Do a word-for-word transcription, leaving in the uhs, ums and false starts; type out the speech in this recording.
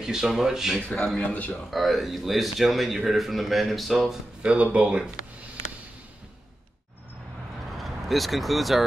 Thank you so much. Thanks for having me on the show. All right, ladies and gentlemen, you heard it from the man himself, Philip Bowling. This concludes our